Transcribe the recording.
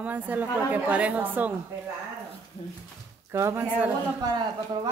Cómanselos porque parejos son. Cómanselos. Para probar.